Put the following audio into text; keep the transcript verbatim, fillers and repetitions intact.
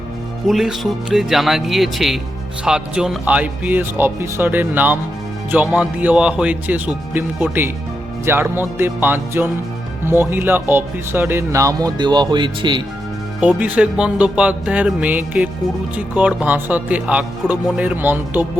Police সূত্রে জানা গিয়েছে, সাতজন আইপিএস অফিসারের নাম জমা দেওয়া হয়েছে সুপ্রিম কোর্টে, যার মধ্যে পাঁচজন মহিলা অফিসারের নামও দেওয়া হয়েছে। অভিষেক বন্দ্যোপাধ্যায়ের মেয়েকে কুরুচিকর ভাষাতে আক্রমণের মন্তব্য।